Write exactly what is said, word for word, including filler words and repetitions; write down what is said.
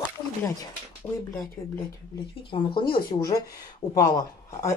Ой, блядь, ой, блядь, ой, блядь, ой, блядь. Видите, она наклонилась и уже упала. А